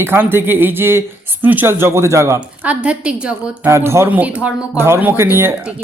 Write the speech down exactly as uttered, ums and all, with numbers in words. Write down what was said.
এখান থেকে এই যে স্পিরিচুয়াল জগতে জাগা, আধ্যাত্মিক জগৎ, ঠাকুর হ্যাঁ, ধর্ম ভক্তি, ধর্ম কর্মের মধ্যে ধর্মকে নিয়ে। ভক্তি।